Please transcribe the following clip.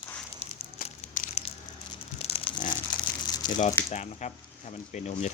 เดี๋ยวรอติดตามนะครับ ถ้ามันเป็นเดี๋ยวผมจะ